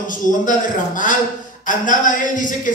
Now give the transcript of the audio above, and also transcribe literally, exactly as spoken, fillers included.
Con su Honda de ramal, andaba él, dice que.